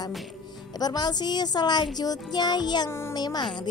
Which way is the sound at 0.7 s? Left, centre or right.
Left.